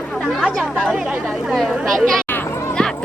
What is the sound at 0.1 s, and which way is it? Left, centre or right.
Chatter, centre.